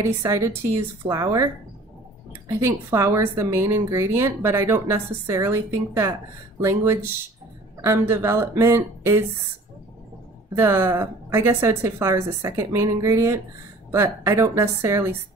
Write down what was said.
Decided to use flour. I think flour is the main ingredient, but I don't necessarily think that language development is the, I guess I would say flour is the second main ingredient, but I don't necessarily